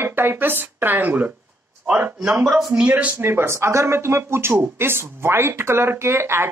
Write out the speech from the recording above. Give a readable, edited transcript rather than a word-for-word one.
Type is triangular. और number of nearest neighbours, अगर मैं तुम्हें पूछूं इस व्हाइट कलर के।